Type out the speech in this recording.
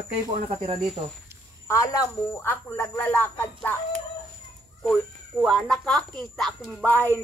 Kayo po ang nakatira dito? Alam mo, ako naglalakad sa kuwa, nakakita akong bahay.